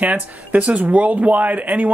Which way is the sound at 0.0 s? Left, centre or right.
Right.